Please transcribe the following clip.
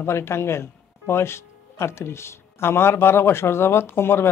বাড়ি টাঙ্গাইল, বয়স 38। আমার 12 বছর যাবৎ কোমর।